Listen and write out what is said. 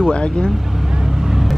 Wagon.